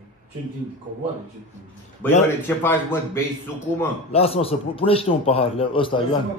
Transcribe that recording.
Ce din covoare, ce... Băi, Ioane, ce faci, mă? Bei sucul, mă? Lasă-mă să pune și tu un pahar, ăsta, Ioan.